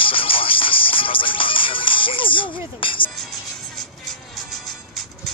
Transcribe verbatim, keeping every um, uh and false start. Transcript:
Wash the smells like R. Kelly. She has no rhythm.